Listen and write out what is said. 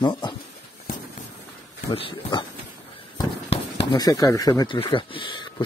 Ну, ось. Ну, ще кажу, що ми трошки.